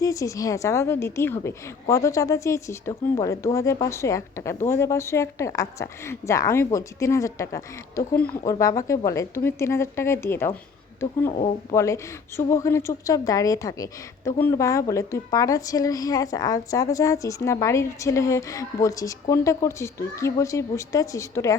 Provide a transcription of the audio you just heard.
দিয়েছিস? হ্যাঁ, চাঁদা তো দিতেই হবে। কত চাঁদা চেয়েছিস? তখন বলে 2501 টাকা। 2501 টাকা, আচ্ছা যা, আমি বলছি 3000 টাকা। তখন ওর বাবাকে বলে তুমি 3000 টাকা দিয়ে দাও। তখন ও বলে, শুভ ওখানে চুপচাপ দাঁড়িয়ে থাকে। তখন বাবা বলে, তুই পাড়ার ছেলে হয়ে আর চাঁদা চাচ্ছিস না বাড়ির ছেলে হয়ে বলছিস, কোনটা করছিস তুই? কি বলছিস বুঝতে পারছিস? তোর?